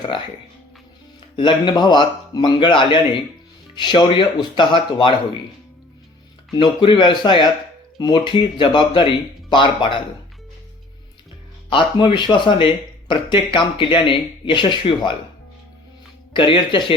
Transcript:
आहे. लग्नभावात मंगळ आल्याने शौर्य उत्साहात वाढ होईल. नोकरी व्यवसायात मोठी जबाबदारी पार पाडाल. आत्मविश्वासाने प्रत्येक काम केल्याने यशस्वी व्हाल. करिअरच्या.